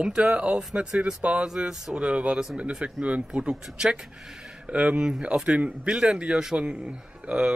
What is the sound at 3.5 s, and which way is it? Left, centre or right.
Speech, centre.